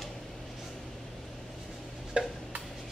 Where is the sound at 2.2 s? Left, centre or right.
Right.